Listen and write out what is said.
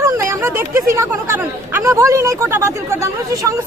নাই, আমরা দেখতেছি না কোনো কারণ। আমরা বলি নাই কোটা বাতিল করতে, আমরা।